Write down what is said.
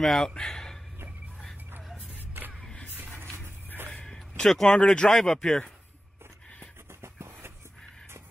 Out. Took longer to drive up here.